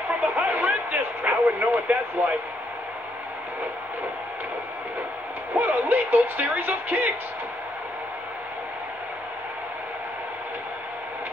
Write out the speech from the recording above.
From the high rent district. I wouldn't know what that's like. What a lethal series of kicks.